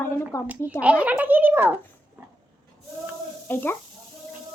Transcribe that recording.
বানানো কমপ্লিট। এই এখানটা কি দিব? এটা।